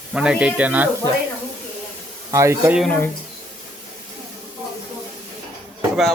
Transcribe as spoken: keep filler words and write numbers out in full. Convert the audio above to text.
મને કઈ કે નાખશે. હા, એ કયું નું હવે.